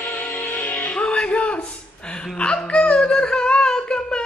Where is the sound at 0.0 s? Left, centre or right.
Left.